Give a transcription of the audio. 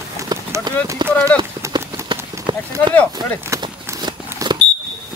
Continue ठीक करो, action कर लो, रेडी।